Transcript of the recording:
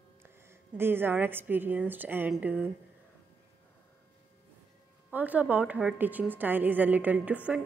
These are experienced, and also about her teaching style is a little different.